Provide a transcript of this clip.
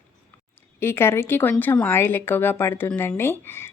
ఈ కర్రీకి కొంచెం ఆయిల్ ఎక్కువగా పడుతుందండి.